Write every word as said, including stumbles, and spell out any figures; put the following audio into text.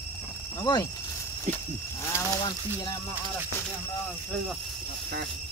មកវិញអាមកបានពីណាមកអត់ពីមកភ្លឺ។